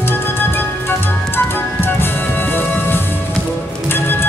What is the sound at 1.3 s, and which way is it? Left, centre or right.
Ice cream truck, left.